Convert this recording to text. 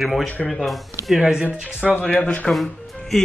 Примочками там. И розеточки сразу рядышком. И